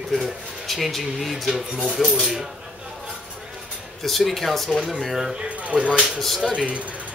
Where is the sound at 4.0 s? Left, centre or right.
Centre.